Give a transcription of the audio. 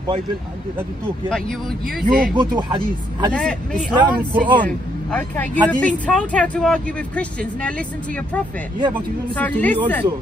Bible and you talk. Yeah? But you will use it. You go to Hadith. Hadith, Let me Islam, Quran. You. Okay, you have been told how to argue with Christians. Now listen to your prophet. Yeah, but you don't listen to me also.